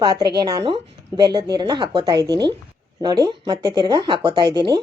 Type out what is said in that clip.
ಪಾತ್ರೆಗೆ ನಾನು ಬೆಲ್ಲದ ನೀರನ್ನು ಹಾಕೋತಾ ಇದ್ದೀನಿ. ನೋಡಿ, ಮತ್ತೆ ತಿರ್ಗಾ ಹಾಕೋತಾ ಇದ್ದೀನಿ.